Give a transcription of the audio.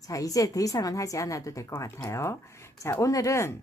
자, 이제 더 이상은 하지 않아도 될 것 같아요. 자, 오늘은.